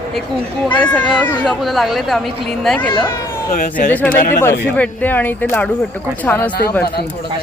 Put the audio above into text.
हे कुंकू वगैरे सगळं तुळजापूरला लागले, तर आम्ही क्लीन नाही केलं. सिद्धेश्वरला इथे बर्फी भेटते आणि इथे लाडू भेटतो. खूप छान असते ही बर्फी.